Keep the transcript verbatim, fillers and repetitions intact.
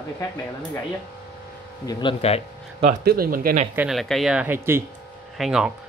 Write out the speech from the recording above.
Cây khác đè lên nó gãy á, dựng lên kệ. Rồi tiếp lên mình cây này, cây này là cây hai chi, hai ngọn.